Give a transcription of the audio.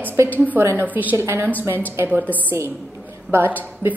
Expecting for an official announcement about the same. But